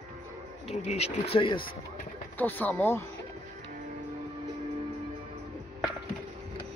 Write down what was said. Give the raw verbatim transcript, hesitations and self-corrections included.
W drugiej sztuce jest to samo.